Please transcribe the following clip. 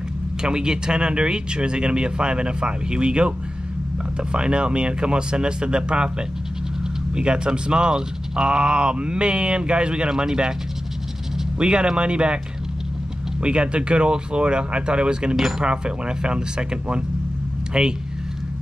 Can we get 10 under each, or is it going to be a 5 and a 5? Here we go. About to find out, man. Come on, send us to the profit. We got some smalls. Oh, man, guys, we got a money back. We got a money back. We got the good old Florida. I thought it was going to be a profit when I found the second one. Hey.